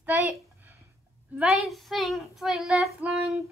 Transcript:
They think the left line.